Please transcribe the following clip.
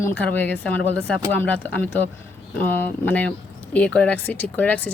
মন খারাপ হয়ে গেছে। আমার বলতেছে আপু আমি তো মানে ইয়ে করে রাখছি, ঠিক করে রাখছি।